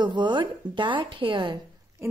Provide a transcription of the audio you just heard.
The word that here.